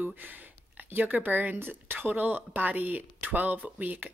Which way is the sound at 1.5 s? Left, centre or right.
Right.